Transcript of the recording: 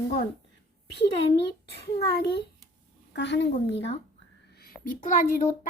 건 피레미, 퉁가리가 하는 겁니다. 미꾸라지도.